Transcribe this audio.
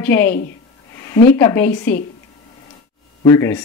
J. Mika Basic. We're going to